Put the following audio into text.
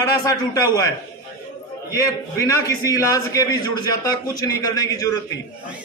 बड़ा सा टूटा हुआ है, ये बिना किसी इलाज के भी जुड़ जाता, कुछ नहीं करने की जरूरत थी।